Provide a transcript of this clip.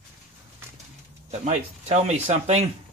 That might tell me something.